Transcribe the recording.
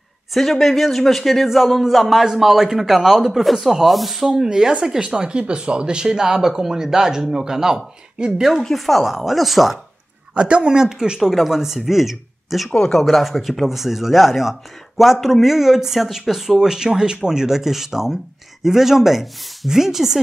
Sejam bem-vindos, meus queridos alunos, a mais uma aula aqui no canal do Professor Robson. E essa questão aqui, pessoal, eu deixei na aba comunidade do meu canal e deu o que falar. Olha só, até o momento que eu estou gravando esse vídeo, deixa eu colocar o gráfico aqui para vocês olharem, ó. 4.800 pessoas tinham respondido a questão. E vejam bem, 26%